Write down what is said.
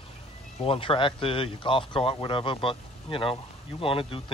Lawn tractor, your golf cart, whatever, but you know, you want to do things.